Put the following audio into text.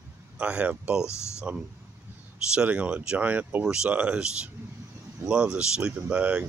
I have both. I'm sitting on a giant, oversized, love this sleeping bag.